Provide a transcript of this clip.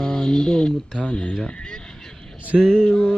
못하니라. 세월.